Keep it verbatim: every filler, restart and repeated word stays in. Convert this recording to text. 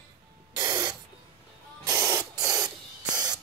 (no speech)